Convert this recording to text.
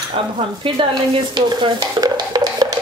अब हम फिर डालेंगे इसको ऊपर।